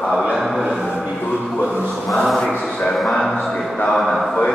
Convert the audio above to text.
Hablando a la multitud cuando su madre y sus hermanos que estaban afuera.